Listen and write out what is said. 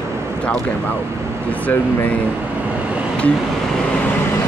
Talking about this certain man keep.